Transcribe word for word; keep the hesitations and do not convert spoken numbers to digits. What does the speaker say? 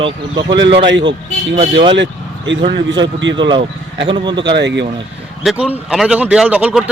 দখলের লড়াই হোক কিংবা দেওয়ালে এই ধরনের বিষয় ফুটিয়ে তোলা হোক, এখনো পর্যন্ত কারা এগিয়ে মনে হচ্ছে? দেখুন, আমরা যখন দেয়াল দখল করতে